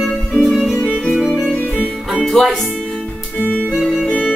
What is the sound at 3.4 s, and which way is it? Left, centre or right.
Music, left.